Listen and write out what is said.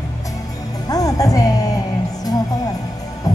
啊，多謝小可風啊！